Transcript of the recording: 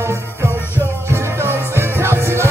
高雄，谢谢董事跳起来。